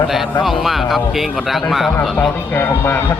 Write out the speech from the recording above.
แดดห้องมากครับเพลงก็ดังมากครับตอนนี้ นี่แกออกมา